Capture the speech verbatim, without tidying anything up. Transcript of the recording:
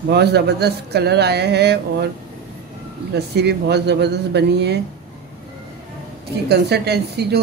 बहुत ज़बरदस्त कलर आया है और लस्सी भी बहुत ज़बरदस्त बनी है। इसकी कंसिस्टेंसी जो।